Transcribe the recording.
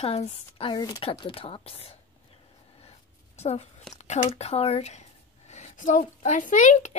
Because I already cut the tops. So, code card. So, I think